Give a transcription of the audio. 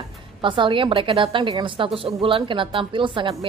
Pasalnya mereka datang dengan status unggulan karena tampil sangat